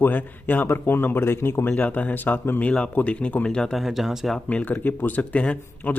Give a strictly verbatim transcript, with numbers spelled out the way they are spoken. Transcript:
है। यहाँ पर फ़ोन नंबर देखने को मिल जाता है, साथ में मेल आपको देखने को मिल जाता है, जहाँ से आप मेल करके पूछ सकते हैं। और।